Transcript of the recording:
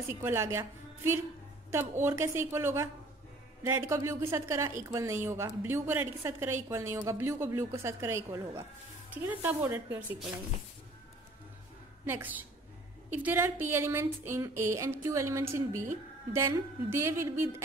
Equal आ गया। फिर तब और कैसे इक्वल होगा? रेड को ब्लू के साथ करा, इक्वल नहीं होगा। ब्लू को रेड के साथ करा, इक्वल नहीं होगा। ब्लू को ब्लू के साथ करा, इक्वल होगा, ठीक है ना? तब ordered pairs equal आएंगे। Next, if there are p elements in A and q elements in B, then there will be